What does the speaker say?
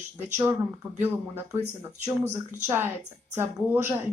Де чорному по білому написано, в чому заключається ця Божа.